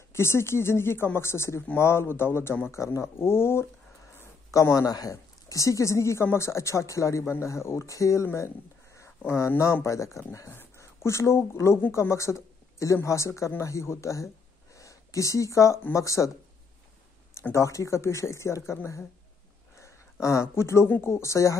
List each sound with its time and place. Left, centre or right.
0.1 s speech: left
2.7 s speech: left
4.5 s speech: left
9.8 s a woman's voice: left
17.3 s speech: left
19.8 s speech: left